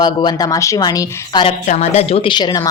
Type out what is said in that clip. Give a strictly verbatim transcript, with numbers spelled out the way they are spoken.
ಆಗುವಂಥ ಮಾಶ್ರೀವಾಣಿ ಕಾರ್ಯಕ್ರಮದ ಜ್ಯೋತಿಷ್ಯರು ನಮ್ಮ.